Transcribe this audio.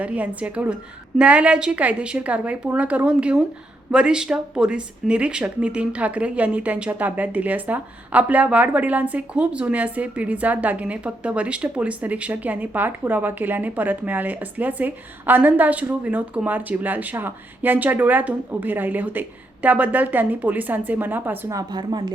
यांच्याकडून न्यायालयाची कायदेशीर कारवाई पूर्ण करून घेऊन वरिष्ठ पोलीस निरीक्षक नितीन ठाकरे यांनी त्यांच्या ताब्यात दिले असता आपल्या वाडवडिलांचे खूप जुने असे पिढीजात दागिने फक्त वरिष्ठ पोलीस निरीक्षक यांनी पाठपुरावा केल्याने परत मिळाले असल्याचे आनंदाश्रू विनोद कुमार जीवलाल शहा यांच्या डोळ्यातून उभे राहिले होते. त्याबद्दल त्यांनी पोलिसांचे मनापासून आभार मानले.